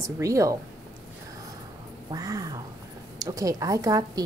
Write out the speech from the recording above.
Real. Wow. Okay, I got the